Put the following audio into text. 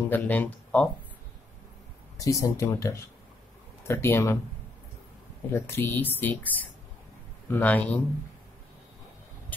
The length of 3 centimeter, 30 mm. 3, 6, 9.